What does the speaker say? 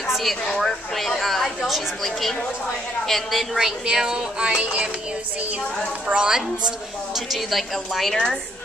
See it more when she's blinking. And then right now I am using Bronzed to do like a liner.